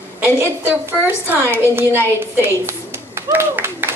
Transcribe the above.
And it's their first time in the United States.